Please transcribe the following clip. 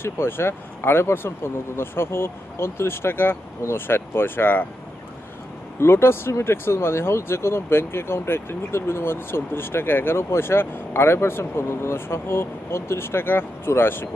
পয়সা, 2.5% প্রণোদনা সহ 29 টাকা 59 পয়সা। Lotus remit exchange money house যে কোনো ব্যাংক অ্যাকাউন্টে 1 রিঙ্গিতের বিনিময়ে দিচ্ছে 29 টাকা 11 পয়সা, 2.5% প্রণোদনা সহ 29 টাকা 84।